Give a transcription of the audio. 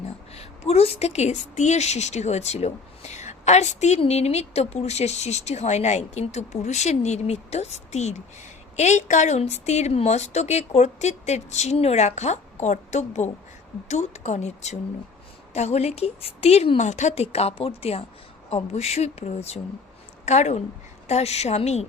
না। পুরুষ থেকে স্ত্রীর সৃষ্টি হয়েছিল, আর স্ত্রীর নির্মিত পুরুষের সৃষ্টি হয় নাই, কিন্তু পুরুষের নির্মিত স্ত্রীর। এই কারণ স্ত্রীর মস্তকে কর্তৃত্বের চিহ্ন রাখা কর্তব্য দূতগণের জন্য। তাহলে কি স্ত্রীর মাথাতে কাপড় দেওয়া অবশ্যই প্রয়োজন, কারণ তার স্বামী।